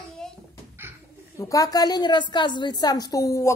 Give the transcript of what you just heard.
Ну как олень рассказывает сам, что у